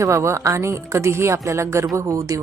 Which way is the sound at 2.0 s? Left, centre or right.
Right.